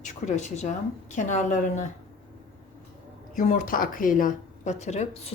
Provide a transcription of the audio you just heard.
Çukur açacağım. Kenarlarını yumurta akıyla batırıp su